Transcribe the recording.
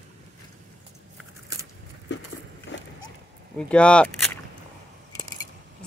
We got.